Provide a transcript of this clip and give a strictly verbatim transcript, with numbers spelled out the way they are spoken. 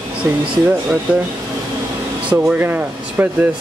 So you see that right there? So we're gonna spread this.